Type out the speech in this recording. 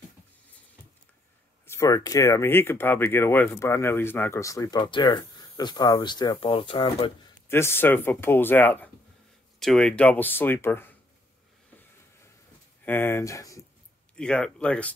It's for a kid. I mean, he could probably get away with it, but I know he's not going to sleep up there. He'll probably stay up all the time. But this sofa pulls out to a double sleeper. And you got like a